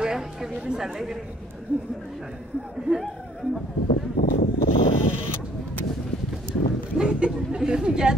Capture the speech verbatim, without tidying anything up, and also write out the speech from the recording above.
Que vienes alegre. Ya.